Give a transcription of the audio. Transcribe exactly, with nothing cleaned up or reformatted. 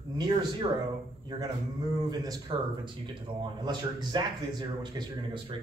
Near zero, you're gonna move in this curve until you get to the line, unless you're exactly at zero, in which case you're gonna go straight.